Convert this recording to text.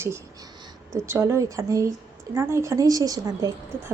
তো চলো এখানেই, না না এখানেই শেষ না, দেখতে থাকো।